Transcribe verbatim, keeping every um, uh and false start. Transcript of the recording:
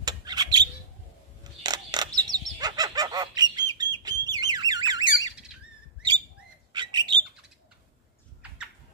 (no speech)